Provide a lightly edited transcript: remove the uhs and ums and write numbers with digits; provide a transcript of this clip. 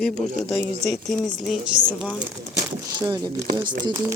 Ve burada da yüzey temizleyicisi var. Şöyle bir göstereyim.